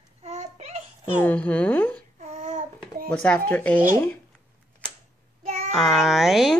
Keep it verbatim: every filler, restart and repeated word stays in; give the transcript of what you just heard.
Mm-hmm. What's after A? I.